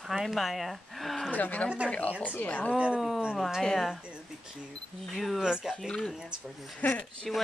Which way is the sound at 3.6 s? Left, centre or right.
Centre.